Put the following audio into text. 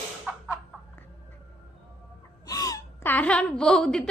কারণ বৌদি তো।